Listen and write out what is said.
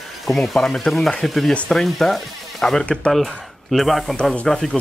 Como para meterle una GT 1030, a ver qué tal le va contra los gráficos.